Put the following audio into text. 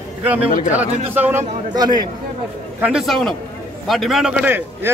ఇక్కడ మేము చాలా చింతిస్తా ఉన్నాం, దాన్ని ఖండిస్తా ఉన్నాం. మా డిమాండ్ ఒకటే.